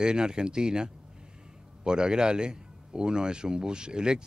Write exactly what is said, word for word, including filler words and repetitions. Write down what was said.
En Argentina, por Agrale. Uno es un bus eléctrico.